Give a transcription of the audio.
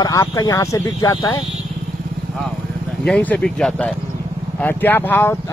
और आपका यहाँ से बिक जाता है? हाँ, यहीं से बिक जाता है। क्या भाव?